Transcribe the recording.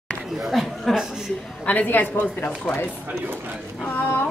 Unless you guys post it, of course. How do you open it? Oh.